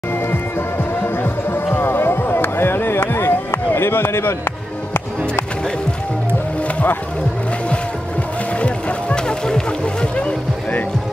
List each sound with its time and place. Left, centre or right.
1.0 s music: left
8.5 s music: left